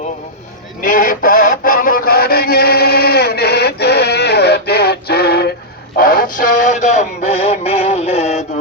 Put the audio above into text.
నీ పాపము కడిగి నీ తీర్చే ఔషధం ఏమీ లేదు.